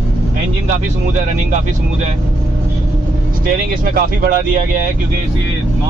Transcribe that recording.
Engine काफ़ी smooth है, running काफ़ी स्मूथ है। स्टीयरिंग इसमें काफ़ी बढ़ा दिया गया है क्योंकि इसे।